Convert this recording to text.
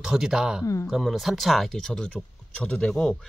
더디다. 그러면은 3차 이렇게 줘도 되고.